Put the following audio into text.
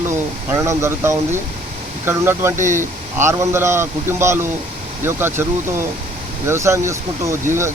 పండడం జరుగుతూ ఉంది. ఇక్కడ ఉన్నటువంటి 600 కుటుంబాలు ఈ యొక్క చెరువుతో వ్యవసాయం చేసుకుంటూ.